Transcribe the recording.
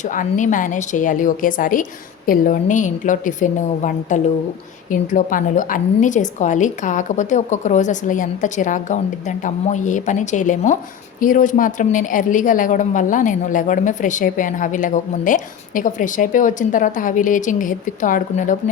అన్నీ మేనేజ్ చేయాలి ఒకేసారి. పిల్లోడిని, ఇంట్లో టిఫిన్, వంటలు, ఇంట్లో పనులు అన్నీ చేసుకోవాలి. కాకపోతే ఒక్కొక్క రోజు అసలు ఎంత చిరాగ్గా ఉండిద్దంటే అమ్మో ఏ పని చేయలేము. ఈరోజు మాత్రం నేను ఎర్లీగా లెగవడం వల్ల నేను లెగవడమే ఫ్రెష్ అయిపోయాను హవి లెగవకముందే. ఇక ఫ్రెష్ అయిపోయి వచ్చిన తర్వాత హవి లేచి ఇంక హెత్విక్తో ఆడుకునే లోపు.